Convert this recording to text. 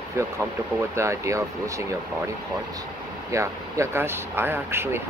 Feel comfortable with the idea of losing your body parts? Yeah, guys, I actually